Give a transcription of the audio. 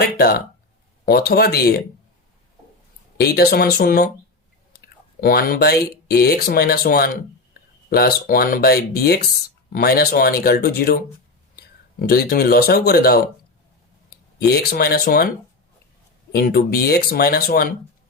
একটা অথবা দিয়ে এইটা সমান শূন্য, one by a x minus one plus one by b x minus one equal to zero। যদি তুমি লসাগু করে দাও, a x minus one into b x minus one।